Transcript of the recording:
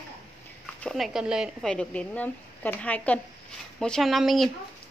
Chỗ này cân lên cũng phải được đến gần 2 cân. 150.000.